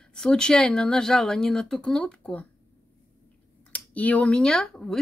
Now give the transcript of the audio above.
Случайно нажала не на ту кнопку, и у меня